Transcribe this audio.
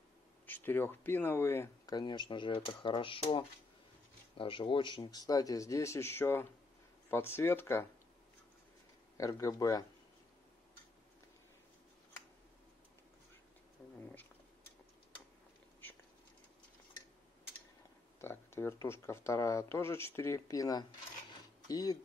Четырехпиновые, конечно же, это хорошо. Даже очень. Кстати, здесь еще подсветка RGB. Так, эта вертушка вторая тоже 4 пина. И